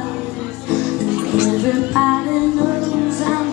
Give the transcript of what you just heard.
Everybody knows I'm.